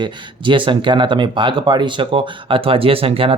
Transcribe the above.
જે સંખ્યાના તમે ભાગ પાડી શકો અથવા જે સંખ્યાના.